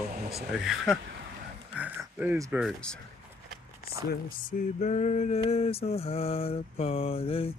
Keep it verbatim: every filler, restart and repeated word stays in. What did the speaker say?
These birds. Sexy birdies know how to party.